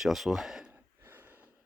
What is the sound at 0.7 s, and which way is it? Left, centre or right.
Gasp, right.